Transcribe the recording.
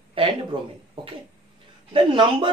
and bromine. Okay. The number